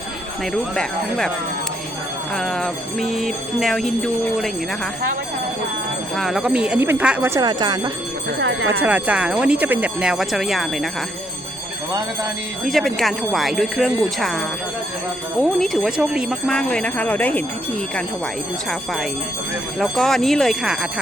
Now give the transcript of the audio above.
ในรูปแบบทั้งแบบ มีแนวฮินดูอะไรอย่างเงี้ยนะคะ แล้วก็มีอันนี้เป็นพระวัชราจารย์ปะ วัชราจารย์วันนี้จะเป็นแบบแนววัชรยานเลยนะคะ นี่จะเป็นการถวายด้วยเครื่องบูชา โอ้นี่ถือว่าโชคดีมากๆเลยนะคะ เราได้เห็นพิธีการถวายบูชาไฟ แล้วก็นี่เลยค่ะอัฐ